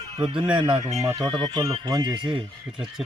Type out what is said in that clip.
ప్రొద్దున్నే నాకు మా తోట పక్క వాళ్ళు ఫోన్ చేసి ఇట్లా.